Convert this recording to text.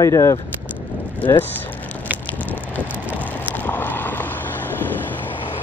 Of this.